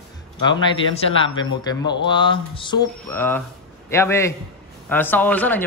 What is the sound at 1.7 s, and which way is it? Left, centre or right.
A man's voice, centre.